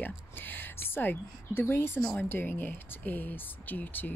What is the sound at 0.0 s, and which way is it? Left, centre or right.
A woman's voice, left.